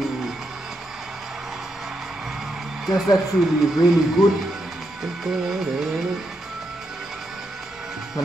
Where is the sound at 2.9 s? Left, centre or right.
Centre.